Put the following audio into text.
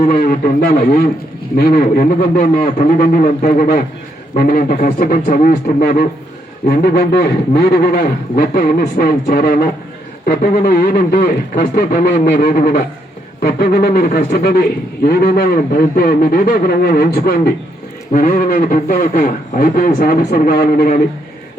ఒకటి ఉండాలి. నేను ఎందుకంటే మా తల్లిదండ్రులంతా కూడా మమ్మల్ని అంత కష్టపడి చదివిస్తున్నారు. ఎందుకంటే మీరు కూడా గొప్ప ఉన్నత స్థాయికి చేరాలా. తప్పకుండా ఏమంటే కష్టపడి అన్నారు ఏది కూడా తప్పకుండా మీరు కష్టపడి ఏదైనా అయితే మీరు ఏదో ఒక రంగం ఎంచుకోండి. ఈరోజు నేను పెద్ద ఒక ఐపీఎస్ ఆఫీసర్ కావాలని కానీ.